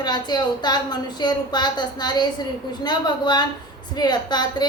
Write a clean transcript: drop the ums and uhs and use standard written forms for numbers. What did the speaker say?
अवतार मनुष्य रूपात असणारे श्रीकृष्ण भगवान श्री दत्तात्रय.